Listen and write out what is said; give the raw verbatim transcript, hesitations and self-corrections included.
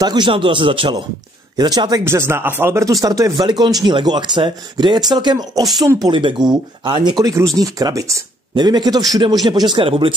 Tak už nám to zase začalo. Je začátek března a v Albertu startuje velikonoční Lego akce, kde je celkem osm polybagů a několik různých krabic. Nevím, jak je to všude možně po České republice,